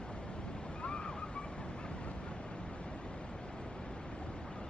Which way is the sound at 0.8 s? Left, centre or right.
Left.